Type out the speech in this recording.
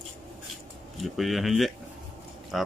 Hindi pwede hindi.